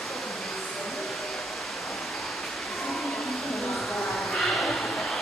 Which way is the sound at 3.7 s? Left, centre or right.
Centre.